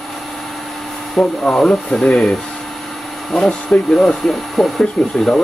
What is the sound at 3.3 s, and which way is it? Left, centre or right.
Speech, centre.